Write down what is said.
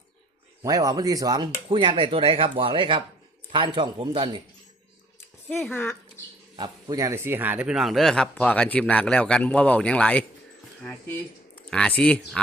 หวยออกวันที่ 2 ครูยักษ์ได้ตัวไหนครับ บอกเลยครับ ผ่านช่องผมตอนนี้ 45 ครับ ครูยักษ์ได้ 45 ได้อพี่น้องเด้อครับ พ้อกันคลิปหน้าก็แล้วกัน บ่เว้าหยังหลาย 54 54